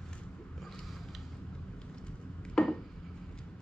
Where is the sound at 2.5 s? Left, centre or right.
Centre.